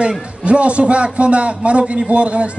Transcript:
Zoals zo vaak vandaag, maar ook in die vorige wedstrijd.